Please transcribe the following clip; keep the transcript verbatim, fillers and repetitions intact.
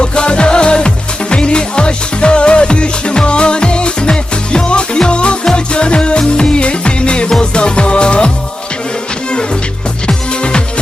O kadar. Beni aşka düşman etme. Yok yok canım, niyetimi bozamam.